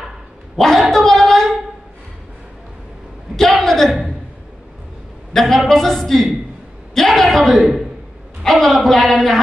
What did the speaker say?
ওয়াহেদ তো বলে নাই, কেমনে দেখার প্রসেস কি, কে দেখাবে? আল্লাহ রাব্বুল আলামিন।